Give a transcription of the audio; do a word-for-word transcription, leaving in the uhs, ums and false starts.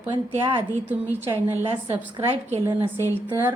पण त्याआधी तुम्ही चॅनलला सबस्क्राईब केलं नसेल तर.